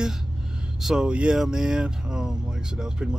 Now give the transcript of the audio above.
So yeah, man. Like I said, that was pretty much.